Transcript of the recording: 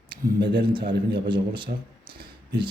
Mederin tarifini yapacak olursak bir